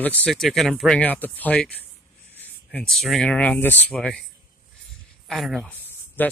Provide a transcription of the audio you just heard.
Looks like they're going to bring out the pipe and swing it around this way. I don't know. That